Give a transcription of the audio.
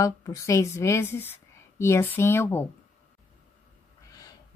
Por 6 vezes, e assim eu vou.